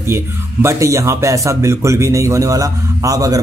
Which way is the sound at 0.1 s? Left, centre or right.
Right.